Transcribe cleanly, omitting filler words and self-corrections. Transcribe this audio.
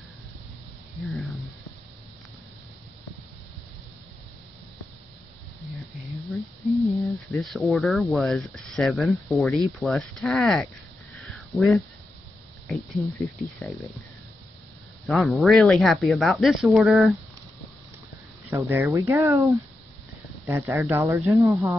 Here, there everything is. This order was $7.40 plus tax with $18.50 savings. So I'm really happy about this order. So there we go. That's our Dollar General haul.